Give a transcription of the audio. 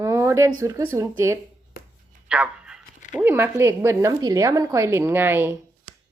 โอ้เด่นสุดคือ07 ครับ อุ้ยมักเลขเบิ้ลน้ำพี่แล้วมันค่อยเล่นง่าย